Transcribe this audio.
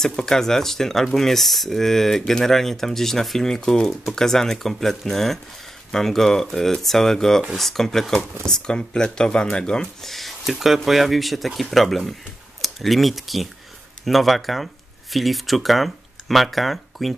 Chcę pokazać, ten album jest generalnie tam gdzieś na filmiku pokazany kompletny. Mam go całego skompletowanego. Tylko pojawił się taki problem. Limitki Nowaka, Filipczuka, Maka,